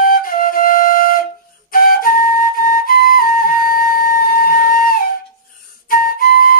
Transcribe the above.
(no speech)